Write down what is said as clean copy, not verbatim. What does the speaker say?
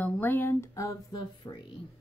The land of the free.